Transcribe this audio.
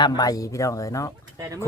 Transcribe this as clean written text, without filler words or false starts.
ามใบพี่น้องเอ๋ยเนาะ แต่ละม